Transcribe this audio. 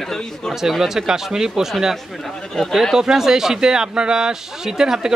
আচ্ছা, এগুলো হচ্ছে কাশ্মীরি পশমিনা। ওকে, তো ফ্রেন্ডস এই শীতে আপনারা শীতের হাত থেকে।